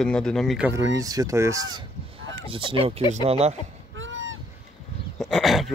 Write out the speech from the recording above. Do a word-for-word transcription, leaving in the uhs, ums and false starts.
Dynamika w rolnictwie to jest rzecz nieokiełznana.